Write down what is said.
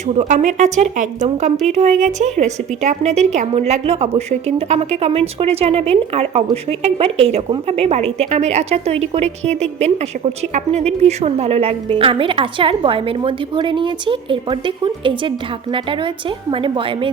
ঝুড়ো আমের আচার একদম কমপ্লিট হয়ে গেছে। রেসিপিটা আপনাদের কেমন লাগলো অবশ্যই কিন্তু আমাকে কমেন্টস করে জানাবেন। আর অবশ্যই একবার এইরকমভাবে বাড়িতে আমের আচার তৈরি করে খেয়ে দেখবেন, আশা করছি আপনাদের ভীষণ ভালো লাগবে। আমের আচার বয়ামের মধ্যে ভরে নিয়েছি। এরপর দেখুন এই যে ঢাকনাটা রয়েছে, মানে বয়ামে।